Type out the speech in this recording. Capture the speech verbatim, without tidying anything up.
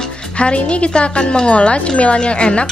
Hari ini kita akan mengolah cemilan yang enak.